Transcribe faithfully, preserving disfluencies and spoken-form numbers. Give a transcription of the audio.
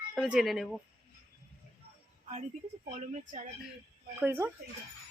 তবে জেনে নেব। আর এদিকে যে কলমের চারা দিয়ে কই গো?